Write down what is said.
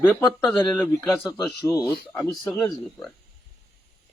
बेपत्ता झालेल्या विकासाचा शोध आम्ही सगळेच घेतो आहे.